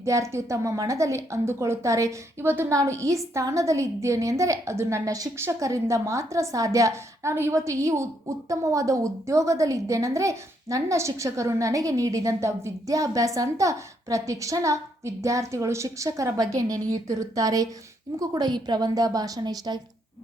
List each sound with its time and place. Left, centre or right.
0.0 s a woman's voice: right
2.5 s a woman's voice: right
2.7 s a woman's voice: right
18.2 s a woman's voice: right